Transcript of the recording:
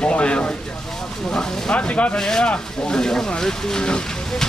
讲袂啊。啊，一家一个啊。讲袂啊。